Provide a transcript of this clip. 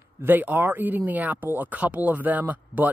They are eating the apple, a couple of them, but